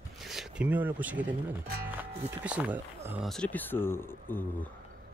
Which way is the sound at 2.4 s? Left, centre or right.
Centre.